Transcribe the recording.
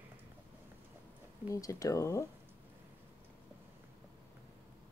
Need a door.